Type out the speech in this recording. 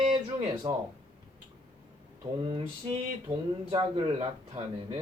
중에서 동시 동작을 나타내는.